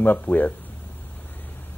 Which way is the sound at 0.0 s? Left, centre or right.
Left.